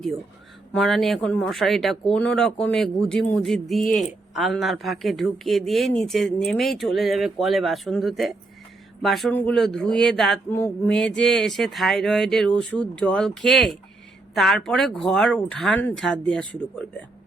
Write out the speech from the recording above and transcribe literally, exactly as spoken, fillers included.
মহারানী এখন মশারিটা কোনো রকমে গুজি মুজি দিয়ে আলনার ফাঁকে ঢুকিয়ে দিয়ে নিচে নেমেই চলে যাবে কলে বাসন ধুতে। বাসনগুলো ধুয়ে দাঁত মুখ মেজে এসে থাইরয়েডের ওষুধ জল খেয়ে তারপরে ঘর উঠান ঝাড় দেওয়া শুরু করবে।